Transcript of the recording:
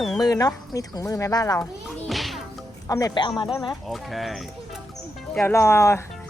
ถุงมือเนาะ มีถุงมือไหมบ้านเรา ออมเล็ตไปเอามาได้ไหม Okay. เดี๋ยวรอ